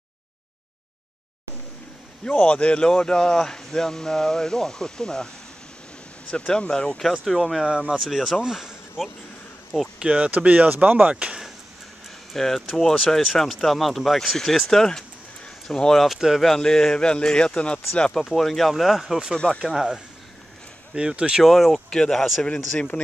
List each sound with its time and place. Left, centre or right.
2.3 s speech: left
6.3 s speech: centre
9.9 s speech: right
10.3 s speech: right
11.1 s speech: right
12.3 s speech: centre; by 18.1 s left
18.3 s speech: centre
19.3 s speech: centre
19.6 s speech: centre
20.9 s speech: centre
21.5 s speech: centre
21.9 s speech: centre